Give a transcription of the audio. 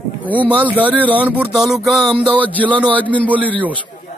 હું માલધારી, રાણપુર તાલુકા, અમદાવાદ જિલ્લાનો આદમી બોલી રહ્યો છું.